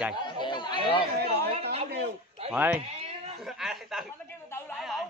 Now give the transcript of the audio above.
Rồi.